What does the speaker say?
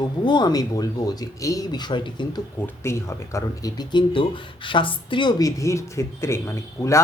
তবুও আমি বলবো যে এই বিষয়টি কিন্তু করতেই হবে, কারণ এটি কিন্তু শাস্ত্রীয় বিধির ক্ষেত্রে মানে।